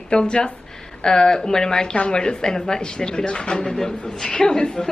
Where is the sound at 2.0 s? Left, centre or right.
Left.